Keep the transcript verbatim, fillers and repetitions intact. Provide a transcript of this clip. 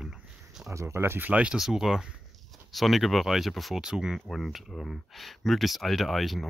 Also relativ leichte Sucher, sonnige Bereiche bevorzugen und ähm, möglichst alte Eichen.